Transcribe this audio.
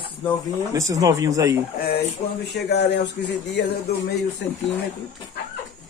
Novinhos. Nesses novinhos aí. É, e quando chegarem aos 15 dias, eu dou meio centímetro.